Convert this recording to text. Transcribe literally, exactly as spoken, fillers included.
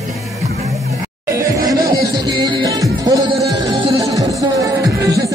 Gençteki Uludere Sürücü kursu.